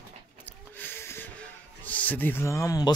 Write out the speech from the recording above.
Shri Ram.